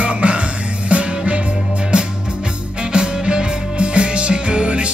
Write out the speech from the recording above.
Your mind. Is she good? Is